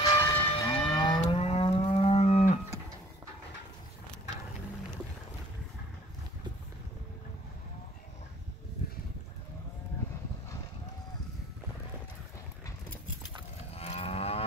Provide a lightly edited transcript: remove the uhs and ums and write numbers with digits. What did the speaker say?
(no speech)